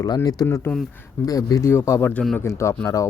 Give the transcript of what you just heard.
নিত্য নতুন ভিডিও পাওয়ার জন্য কিন্তু আপনারা।